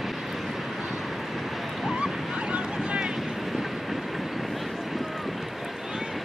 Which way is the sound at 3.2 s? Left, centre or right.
Centre.